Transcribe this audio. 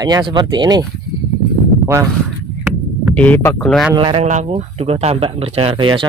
Seperti ini. Wah, di pegunungan lereng Lawu, Dukuh Tambak Berjang Argoyoso,